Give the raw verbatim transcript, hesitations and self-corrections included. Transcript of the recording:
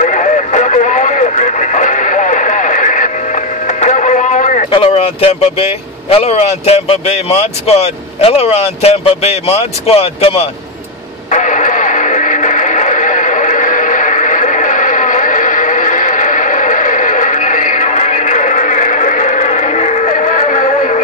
Pepperoni? Pepperoni? Hello, Ron Tampa Bay. Hello, Ron Tampa Bay Mod Squad. Hello, Ron Tampa Bay Mod Squad. Come on.